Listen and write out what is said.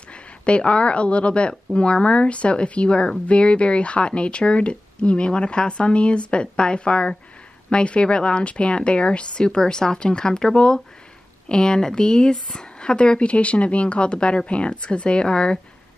They are a little bit warmer, so if you are very, very hot natured, you may want to pass on these, but by far my favorite lounge pant. They are super soft and comfortable, and these have the reputation of being called the butter pants because they are